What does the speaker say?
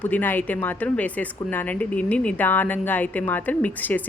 పుదీనా అయితే మాత్రం వేసేసుకున్నానండి. దీన్ని నిదానంగా అయితే మాత్రం మిక్స్ చేసి.